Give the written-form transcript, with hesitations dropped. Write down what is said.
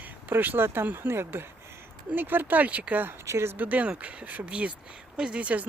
Пройшла там, ну якби, не квартальчик, а через будинок, щоб в'їзд. Ось дивіться.